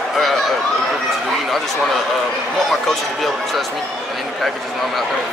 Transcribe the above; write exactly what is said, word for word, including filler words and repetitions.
I got uh, improvement to do. You know, I just wanna uh, want my coaches to be able to trust me in any packages when I'm out there.